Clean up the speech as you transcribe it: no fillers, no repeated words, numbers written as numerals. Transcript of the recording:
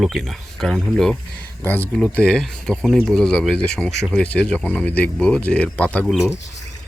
কিনা। কারণ হলো গাছগুলোতে তখনই বোঝা যাবে যে সমস্যা হয়েছে যখন আমি দেখব যে এর পাতাগুলো